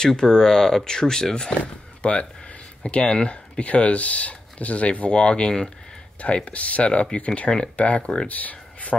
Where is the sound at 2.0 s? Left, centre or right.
Left.